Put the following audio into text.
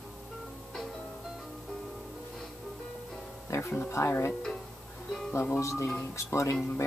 There from the pirate levels, the exploding